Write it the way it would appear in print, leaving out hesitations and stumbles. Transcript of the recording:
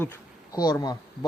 Тут корма.